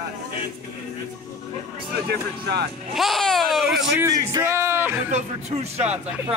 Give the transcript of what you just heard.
This is a different shot. Oh, she's gone! Those were two shots, I promise.